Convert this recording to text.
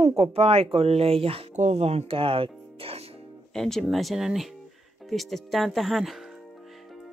Runko paikoilleen ja kovan käyttöön. Ensimmäisenä niin pistetään tähän.